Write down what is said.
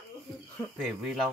Pe bui lau.